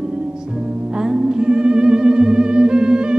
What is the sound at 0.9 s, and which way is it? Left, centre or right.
Music, centre.